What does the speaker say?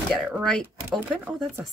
Get it right open. Oh, that's a